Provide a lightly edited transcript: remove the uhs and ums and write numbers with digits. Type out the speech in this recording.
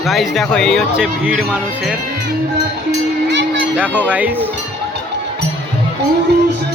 Guys দেখো, এই হচ্ছে ভিড় মানুষের। দেখো গাইস।